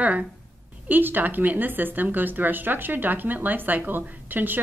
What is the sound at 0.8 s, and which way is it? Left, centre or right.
Speech, right.